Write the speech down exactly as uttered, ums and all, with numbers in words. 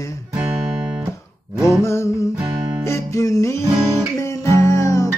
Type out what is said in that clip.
Woman, if you need me now.